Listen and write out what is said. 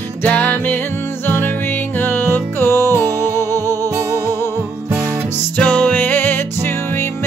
Diamonds on a ring of gold, a story to remember.